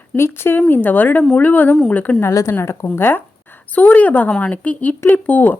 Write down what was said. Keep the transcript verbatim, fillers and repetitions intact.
நிச்சயம் இந்த வருடம் முழுவதும் உங்களுக்கு நல்லது நடக்குங்க. சூரிய பகவானுக்கு இட்லி பூ.